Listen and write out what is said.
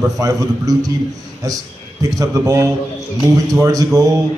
Number 5 of the blue team has picked up the ball, moving towards the goal.